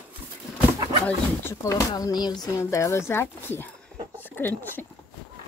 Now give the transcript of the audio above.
Ó, gente, deixa eu colocar o ninhozinho delas aqui. Esse cantinho.